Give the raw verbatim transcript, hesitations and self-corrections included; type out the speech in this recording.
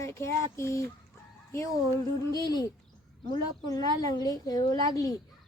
खेळा की. ती ओरडून गेली. मुलं पुन्हा लंगडी खेळू लागली.